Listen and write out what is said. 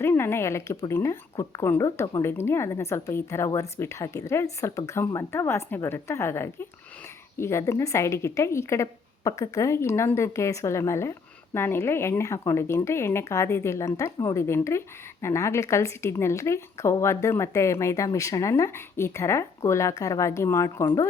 ನಾನು ಏಲಕ್ಕಿ ಪುಡಿನ ಕುಟ್ಕೊಂಡು ತೊಗೊಂಡಿದ್ದೀನಿ. ಅದನ್ನು ಸ್ವಲ್ಪ ಈ ಥರ ಒರೆಸ್ಬಿಟ್ಟು ಹಾಕಿದರೆ ಸ್ವಲ್ಪ ಘಮ್ ಅಂತ ವಾಸನೆ ಬರುತ್ತೆ. ಹಾಗಾಗಿ ಈಗ ಅದನ್ನು ಸೈಡಿಗಿಟ್ಟೆ. ಈ ಕಡೆ ಪಕ್ಕಕ್ಕೆ ಇನ್ನೊಂದು ಗ್ಯಾಸ್ ಒಲೆ ಮೇಲೆ ನಾನಿಲ್ಲೇ ಎಣ್ಣೆ ಹಾಕ್ಕೊಂಡಿದ್ದೀನಿ ರೀ. ಎಣ್ಣೆ ಕಾದಿದ್ದಿಲ್ಲ ಅಂತ ನೋಡಿದ್ದೀನಿ ರೀ. ನಾನು ಆಗಲೇ ಕಲಸಿಟ್ಟಿದ್ನಲ್ಲ ರೀ ಖೋವಾದ್ದು ಮತ್ತು ಮೈದಾ ಮಿಶ್ರಣನ ಈ ಥರ ಗೋಲಾಕಾರವಾಗಿ ಮಾಡಿಕೊಂಡು.